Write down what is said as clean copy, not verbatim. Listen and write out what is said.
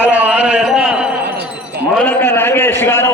6 మొలక నాగేష్ గారు.